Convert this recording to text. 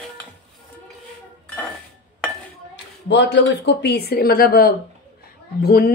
बहुत लोग इसको पीस मतलब भून।